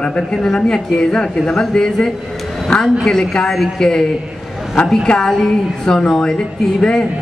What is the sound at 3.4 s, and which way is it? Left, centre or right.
Speech, centre.